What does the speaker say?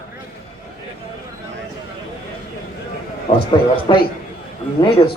వస్తాయి వస్తాయి, అన్నీ.